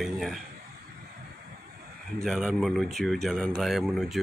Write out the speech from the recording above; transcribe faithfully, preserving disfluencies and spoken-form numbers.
Jalan menuju jalan raya menuju.